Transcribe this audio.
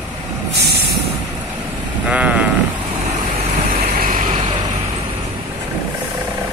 Nah.